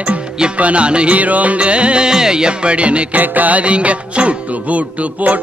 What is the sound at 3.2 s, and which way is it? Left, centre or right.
Music, right.